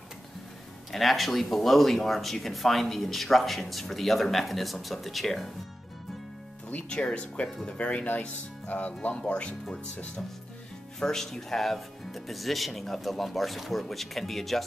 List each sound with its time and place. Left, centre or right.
0.9 s speech: centre
6.9 s speech: left
11.0 s speech: centre